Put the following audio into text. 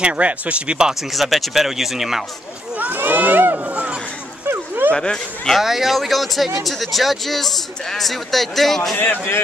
Can't rap, switch to beatboxing, because I bet you better using your mouth. Is that it? Yeah. Alright, yo, we gonna take it to the judges, see what they think.